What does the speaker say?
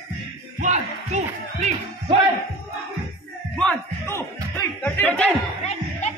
1, 2, 3, 12. 1, 2, 3, 13.